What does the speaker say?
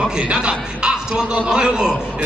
Okay, na dann, 800 Euro.